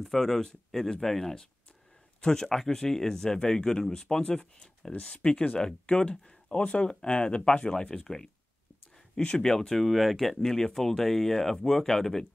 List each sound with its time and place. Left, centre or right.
0.0 s speech: centre; by 7.7 s left
8.0 s speech: centre
9.8 s speech: centre